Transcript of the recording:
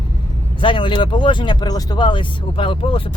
Зайняли ліве положення, перелаштувались у праву полосу.